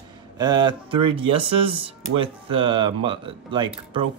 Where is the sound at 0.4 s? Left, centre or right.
Centre.